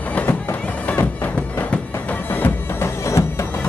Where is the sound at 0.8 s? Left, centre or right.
Left.